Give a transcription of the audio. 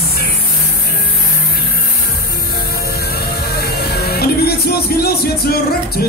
Und die Bügel zu, es geht los jetzt zurück.